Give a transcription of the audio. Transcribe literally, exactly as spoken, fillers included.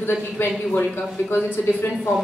The T twenty World Cup because it's a different format.